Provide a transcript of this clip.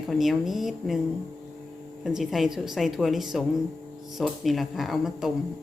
ข้าวเหนียวนิดนึง เพิ่นสิใส่ถั่วลิสงสดนี่แหละค่ะ เอามาต้ม